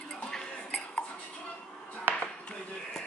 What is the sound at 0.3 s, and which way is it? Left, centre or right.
Cutlery, centre.